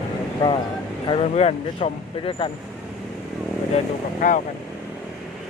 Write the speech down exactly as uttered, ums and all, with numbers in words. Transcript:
ก็ให้เพื่อนๆได้ชมไปด้วยกัน ไปเดินดูกับข้าวกัน